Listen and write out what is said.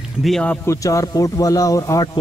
भी आपको 4 पोर्ट वाला और 8।